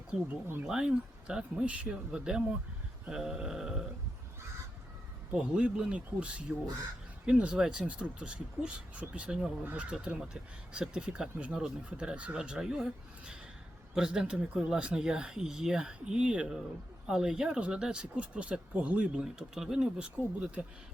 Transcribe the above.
Клубу онлайн, так, ми ще ведемо поглиблений курс йоги. Він називається інструкторський курс, що після нього ви можете отримати сертифікат Міжнародної федерації ваджра-йоги, президентом якої, власне, я і є. Але я розглядаю цей курс просто як поглиблений, тобто ви не обов'язково будете.